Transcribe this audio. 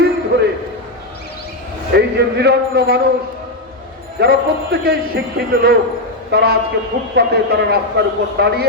ধরে এই যে নিরন্ন মানুষ, যারা প্রত্যেকেই শিক্ষিত লোক, তারা আজকে ফুটপাতে, তারা রাস্তার উপর দাঁড়িয়ে।